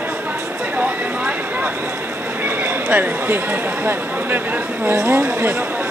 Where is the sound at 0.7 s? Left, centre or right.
Right.